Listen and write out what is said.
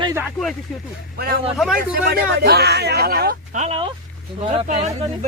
નહીં રાખવું હોય છે તું. हमारी दुबई में आती है। હાલ આવો, હાલ આવો.